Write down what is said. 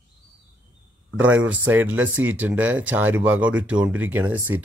Driver സൈഡിലെ സീറ്റിന്റെ ചാരുഭാഗം അവിടെ ഇട്ടുകൊണ്ടിരിക്കുകയാണ്. സീറ്റ്.